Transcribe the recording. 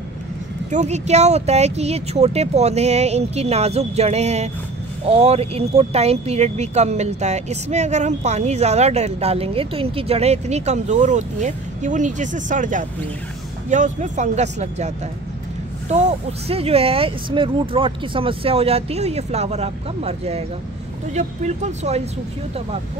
क्योंकि क्या होता है कि ये छोटे पौधे हैं, इनकी नाजुक जड़ें हैं और इनको टाइम पीरियड भी कम मिलता है। इसमें अगर हम पानी ज़्यादा डालेंगे तो इनकी जड़ें इतनी कमज़ोर होती हैं कि वो नीचे से सड़ जाती हैं या उसमें फंगस लग जाता है, तो उससे जो है इसमें रूट रॉट की समस्या हो जाती है और ये फ्लावर आपका मर जाएगा। तो जब बिल्कुल सॉइल सूखी हो तब आपको।